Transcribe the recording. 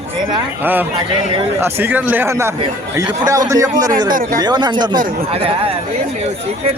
ఆ సీక్రెట్ లేవన్నా, ఇది ఇప్పుడే అబద్ధం చెప్తున్నారు మీరు. లేవని అంటారు. అదేం లేవు సీక్రెట్.